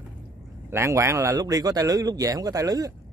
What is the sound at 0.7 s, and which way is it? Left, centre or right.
Speech, centre.